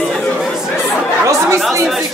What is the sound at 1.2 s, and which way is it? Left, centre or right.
Speech, right.